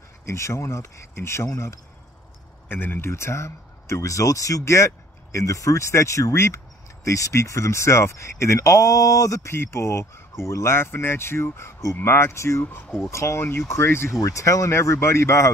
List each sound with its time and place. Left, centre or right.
0.2 s speech: left
2.7 s speech: left
3.1 s speech: left
12.6 s speech: left
13.1 s speech: left
14.2 s speech: left